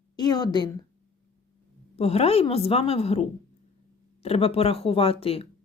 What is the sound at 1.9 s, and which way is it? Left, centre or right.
A woman's voice, left.